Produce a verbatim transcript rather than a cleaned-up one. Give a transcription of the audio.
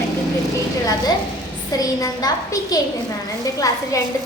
എനിക്ക് കിട്ടിയിട്ടുള്ളത് Sreenanda P K നിന്നാണ്. എന്റെ ക്ലാസ്സിൽ രണ്ട്.